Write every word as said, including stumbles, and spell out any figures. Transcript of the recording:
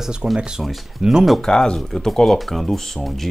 Essas conexões. No meu caso, eu estou colocando o som de